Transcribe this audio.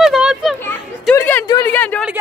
Was awesome. Do it again, do it again, do it again.